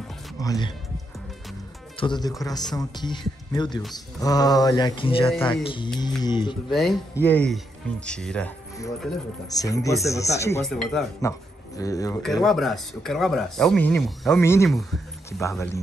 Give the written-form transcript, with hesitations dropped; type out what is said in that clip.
Olha, toda a decoração aqui, meu Deus. Olha quem já tá aqui. Tudo bem? E aí? Mentira. Eu vou até levantar. Você ainda existe? Eu posso levantar? Não. Eu quero um abraço, eu quero um abraço. É o mínimo, é o mínimo. Que barba linda.